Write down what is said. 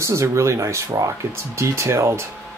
This is a really nice rock. It's detailed.